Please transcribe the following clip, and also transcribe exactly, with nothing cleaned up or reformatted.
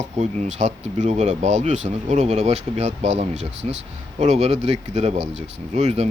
Koyduğunuz hattı bir rogara bağlıyorsanız o rogara başka bir hat bağlamayacaksınız. O rogara direkt gidere bağlayacaksınız. O yüzden.